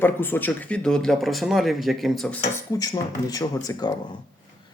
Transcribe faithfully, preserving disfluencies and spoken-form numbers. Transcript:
Тепер кусочок відео для професіоналів, яким це все скучно, нічого цікавого.